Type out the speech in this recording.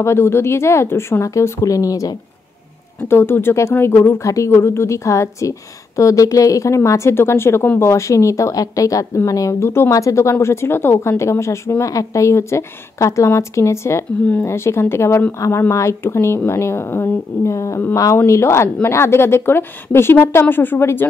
বাবা দুধও দিয়ে যায় আর সোনাকেও স্কুলে নিয়ে যায়। তো তুর্যকে এখন ওই গরুর খাঁটি গরুর দুধই খাওয়াচ্ছি। তো দেখলে এখানে মাছের দোকান সেরকম বসেনি, তাও একটাই মানে দুটো মাছের দোকান বসেছিল। তো ওখান থেকে আমার শাশুড়ি মা একটাই হচ্ছে কাতলা মাছ কিনেছে। সেখান থেকে আবার আমার মা একটুখানি মানে মাও নিল, আর মানে আর্ধেক আর্ধেক করে, বেশিরভাগটা আমার শ্বশুরবাড়ির জন্য।